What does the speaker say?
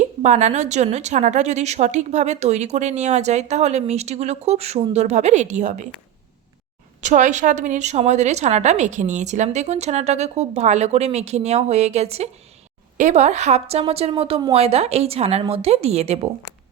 বানানোর জন্য ছানাটা যদি সঠিকভাবে তৈরি করে নেওয়া যায় তাহলে মিষ্টিগুলো খুব সুন্দরভাবে রেডি হবে। 6-7 মিনিট সময় ধরে ছানাটা মেখে নিয়েছিলাম। দেখুন ছানাটাকে খুব ভালো করে মেখে নেওয়া হয়ে গেছে। এবার হাফ চামচের মতো ময়দা এই ছানার মধ্যে দিয়ে দেব।